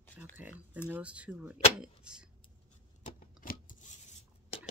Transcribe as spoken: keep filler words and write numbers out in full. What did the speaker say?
Okay, then those two were it.